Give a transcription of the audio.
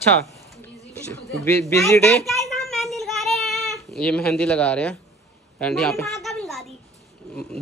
अच्छा, busy day. हम मेहंदी लगा रहे हैं, ये मेहंदी लगा रहे हैं। एंड यहाँ पे लगा दी।